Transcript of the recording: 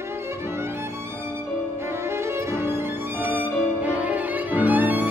(no speech)